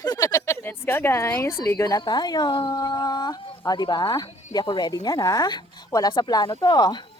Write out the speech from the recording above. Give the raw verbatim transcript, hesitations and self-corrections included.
Let's go, guys. Ligo na tayo. O, di ba? Di ako ready niyan, ha? Wala sa plano to.